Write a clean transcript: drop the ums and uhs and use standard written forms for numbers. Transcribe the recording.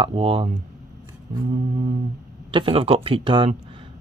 That one. Don't think I've got Pete Dunne.